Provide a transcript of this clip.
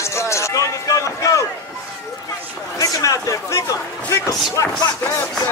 Go, let's go, let's go. Flick him out there, flick him, flick him. Watch, watch.